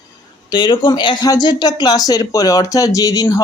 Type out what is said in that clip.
তো এরকম 1000টা ক্লাসের পরে, অর্থাৎ যেদিন।